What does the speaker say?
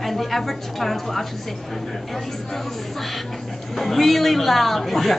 And the Everett fans will actually say, and they still suck, really loud.